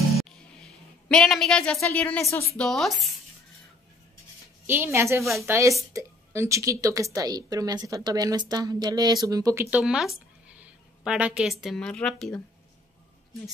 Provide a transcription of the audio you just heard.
Miren, amigas, ya salieron esos dos. Y me hace falta este, un chiquito que está ahí, pero me hace falta, todavía no está. Ya le subí un poquito más para que esté más rápido.